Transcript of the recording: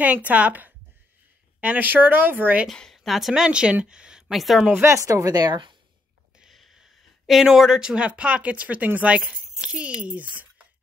Tank top and a shirt over it, not to mention my thermal vest over there, in order to have pockets for things like keys.